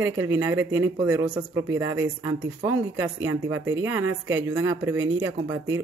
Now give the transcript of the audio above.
Que el vinagre tiene poderosas propiedades antifúngicas y antibacterianas que ayudan a prevenir y a combatir